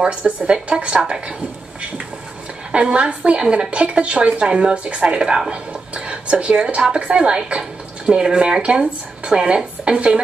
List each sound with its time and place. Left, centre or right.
0.1 s a woman's voice: right
2.7 s a woman's voice: right